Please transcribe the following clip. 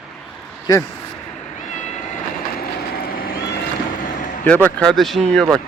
Gel. Gel bak, kardeşin yiyor bak.